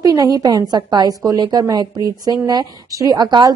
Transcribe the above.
नहीं पहन सकता। इसको लेकर महकप्रीत सिंह ने श्री अकाल